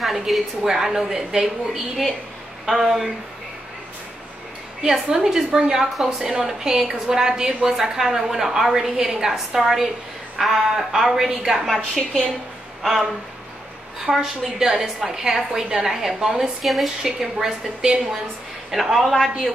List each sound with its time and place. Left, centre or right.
0.3 s a woman's voice: centre
1.7 s a woman's voice: centre
4.8 s a woman's voice: centre
11.5 s speech: centre
14.0 s a woman's voice: centre
17.4 s a woman's voice: centre
18.7 s speech: centre